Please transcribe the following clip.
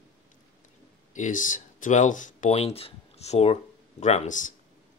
is 12.4 grams.